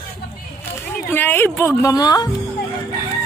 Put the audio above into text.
Naibog ba mo?